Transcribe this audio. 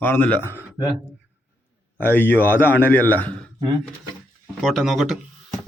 കാണുന്നില്ല. അയ്യോ, അത് അണലിയല്ല. പോട്ടെ, നോക്കട്ടെ.